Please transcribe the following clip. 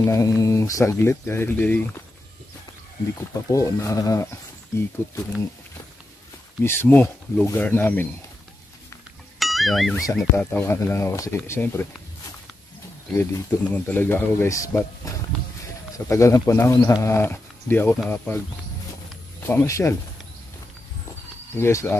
Ng saglit dahil hindi ko pa po na ikot yung mismo lugar namin. Kaya minsan natatawa na lang ako kasi siyempre taga dito naman talaga ako, guys, but sa tagal ng panahon na di ako nakapag pamasyal. So guys,